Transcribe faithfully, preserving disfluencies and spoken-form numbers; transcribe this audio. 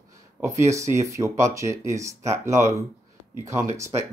Obviously, if your budget is that low, you can't expect